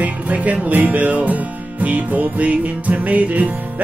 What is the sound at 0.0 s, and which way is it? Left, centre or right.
Music, right.